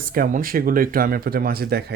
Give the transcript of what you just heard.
কেমন সেগুলো একটু আমি আপনাদের মাঝে দেখাই।